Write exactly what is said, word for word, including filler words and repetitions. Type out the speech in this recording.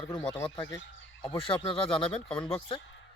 কোনো মতামত থাকে অবশ্যই আপনারা জানাবেন কমেন্ট বক্সে।